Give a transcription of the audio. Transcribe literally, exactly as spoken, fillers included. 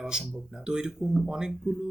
সম্ভব না। তো এরকম অনেকগুলো।